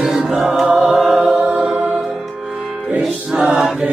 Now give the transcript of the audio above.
Krishna.